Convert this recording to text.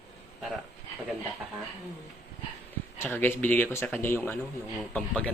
Para maganda ka, ha? Tsaka guys, binigay ko sa kanya yung ano, yung pampaganda.